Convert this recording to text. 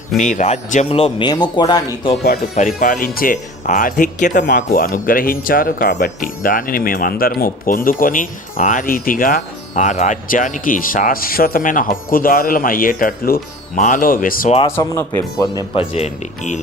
నీ రాజ్యంలో మేము కూడా నీతో పాటు పరిపాలించే ఆధిక్యత మాకు అనుగ్రహించారు కాబట్టి దానిని మేమందరము పొందుకొని ఆ రీతిగా ఆ రాజ్యానికి శాశ్వతమైన హక్కుదారులం అయ్యేటట్లు మాలో విశ్వాసమును పెంపొందింపజేయండి. ఈ